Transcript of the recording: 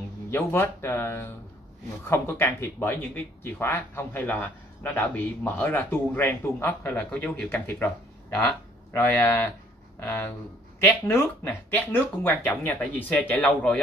Dấu vết không có can thiệp bởi những cái chìa khóa không, hay là nó đã bị mở ra tuôn ren tuôn ốc, hay là có dấu hiệu can thiệp rồi đó. Rồi két nước nè, két nước cũng quan trọng nha, tại vì xe chạy lâu rồi.